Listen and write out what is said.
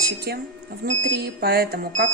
Внутри, поэтому как